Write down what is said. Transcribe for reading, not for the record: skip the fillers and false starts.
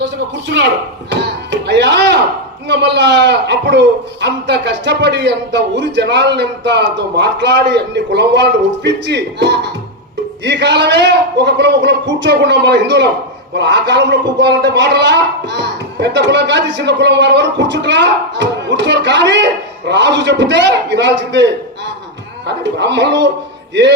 సంతోషంగా కూర్చున్నాడు. అయ్యా ఇంకా మళ్ళా అప్పుడు అంత కష్టపడి అంత ఊరి జనాలను ఎంత మాట్లాడి అన్ని కులం వాళ్ళని ఒప్పించి, ఈ కాలమే ఒక కులం ఒక కులం కూర్చోకుండా మన హిందువులం, మన ఆ కాలంలో కూర్చోవాలంటే మాటలా? పెద్ద కులం కాదు చిన్న కులం వారి వరకు కూర్చుంటారా? కూర్చోరు. కానీ రాజు చెప్తే వినాల్సిందే. కానీ బ్రాహ్మణులు ఏ